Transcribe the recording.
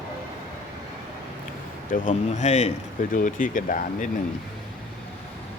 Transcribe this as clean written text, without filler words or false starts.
เดี๋ยวผมให้ไปดูที่กระดานนิดหนึ่ง